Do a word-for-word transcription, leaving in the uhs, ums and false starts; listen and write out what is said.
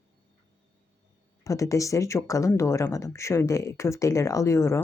Patatesleri çok kalın doğramadım. Şöyle köfteleri alıyorum.